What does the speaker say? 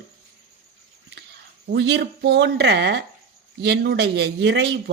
உயிர் போன்ற என்னுடைய இறை.